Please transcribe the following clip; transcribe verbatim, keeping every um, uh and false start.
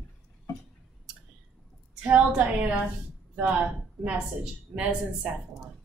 Tell Diana the message, mesencephalon.